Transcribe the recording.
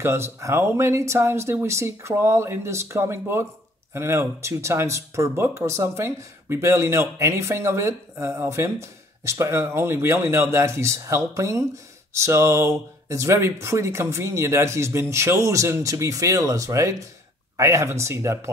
Because how many times did we see Kraal in this comic book? I don't know, 2 times per book or something. We barely know anything of him. We only know that he's helping. So it's very pretty convenient that he's been chosen to be fearless, right? I haven't seen that part.